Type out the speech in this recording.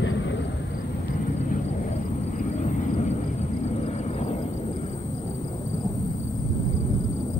(no speech)